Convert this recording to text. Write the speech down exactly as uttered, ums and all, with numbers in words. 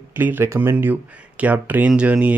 Recommend you कि आप train journey.